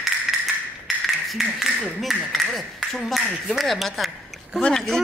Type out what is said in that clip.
Así no, gente durmiendo acá ahora. Son barrios, te van a matar. Nos van a querer.